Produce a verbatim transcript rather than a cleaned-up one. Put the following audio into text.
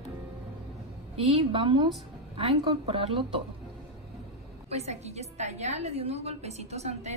Y vamos a incorporarlo todo. Pues aquí ya está, ya le di unos golpecitos antes.